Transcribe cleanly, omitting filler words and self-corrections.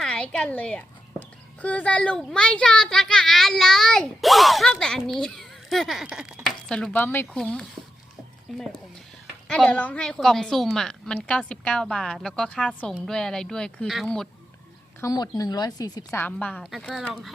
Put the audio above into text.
ายกันเลยอ่ะ คือสรุปไม่ชอบสักอันเลย ชอบแต่อันนี้ สรุปว่าไม่คุ้ม ไม่คุ้มอ่ะเดี๋ยวลองให้คุณ กล่องสุ่มอ่ะ มัน 99 บาท แล้วก็ค่าส่งด้วยอะไรด้วย คือทั้งหมด 143 บาท อาจจะลอง